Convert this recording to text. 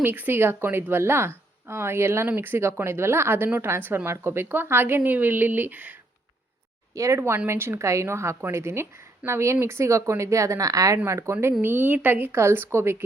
ಮಿಕ್ಸಿಗೆ ಹಾಕ್ಕೊಂಡಿದ್ವಲ್ಲ, ಎಲ್ಲನೂ ಮಿಕ್ಸಿಗೆ ಹಾಕ್ಕೊಂಡಿದ್ವಲ್ಲ, ಅದನ್ನು ಟ್ರಾನ್ಸ್ಫರ್ ಮಾಡ್ಕೋಬೇಕು. ಹಾಗೆ ನೀವು ಇಲ್ಲಿ 2 ಒಣಮೆಣ್ಸಿನ್ಕಾಯಿನೂ ಹಾಕ್ಕೊಂಡಿದ್ದೀನಿ. ನಾವು ಏನು ಮಿಕ್ಸಿಗೆ ಹಾಕ್ಕೊಂಡಿದ್ವಿ ಅದನ್ನು ಆ್ಯಡ್ ಮಾಡಿಕೊಂಡು ನೀಟಾಗಿ ಕಲಿಸ್ಕೋಬೇಕು.